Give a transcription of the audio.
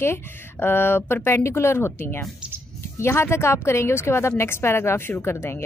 के परपेंडिकुलर होती हैं। यहाँ तक आप करेंगे, उसके बाद आप नेक्स्ट पैराग्राफ शुरू कर देंगे।